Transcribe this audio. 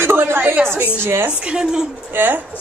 The one that breaks things, yeah? What's going on? Yeah?